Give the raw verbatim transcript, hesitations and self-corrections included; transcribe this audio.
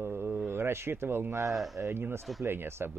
рассчитывал на ненаступление событий.